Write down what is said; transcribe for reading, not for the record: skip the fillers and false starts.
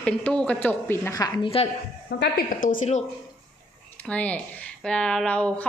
เป็นตู้กระจกปิดนะคะ อันนี้ก็น้องกัสปิดประตูสิลูก นี่เวลาเราเข้า